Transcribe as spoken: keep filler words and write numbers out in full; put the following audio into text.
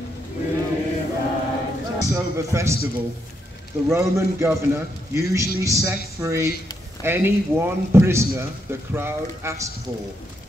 Passover festival, the Roman governor usually set free any one prisoner the crowd asked for.